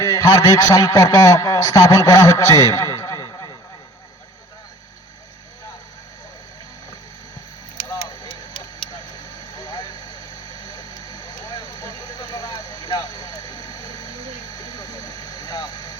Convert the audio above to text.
হার্দিক সম্পর্ক স্থাপন করা হচ্ছে।